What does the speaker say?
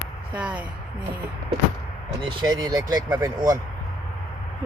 ใช่ นี่ อันนี้เชอรี่เล็กๆมาเป็นอ้วน